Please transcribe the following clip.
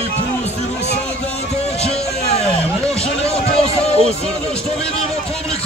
Pustimo sada dođe. Može li aplauz sada što vidimo publiku?